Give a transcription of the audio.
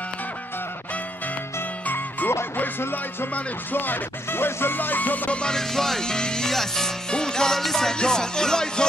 Right, where's the lighter man inside? Where's the lighter man inside? Yes. Who's got a lighter? Lighter.